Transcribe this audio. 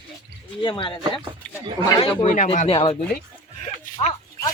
એ મારે છે એમ? મારે તો બોલતે જ નહીં આવડતું નહીં. આ.